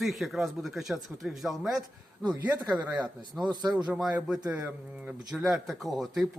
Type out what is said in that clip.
Тих якраз буде качатися, котрих взяв мед. Ну, є така вероятність, але це вже має бути бджоляр такого типу.